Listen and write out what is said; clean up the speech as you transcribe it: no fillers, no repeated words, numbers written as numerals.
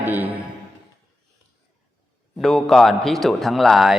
ดี ดูก่อนภิกษุทั้งหลาย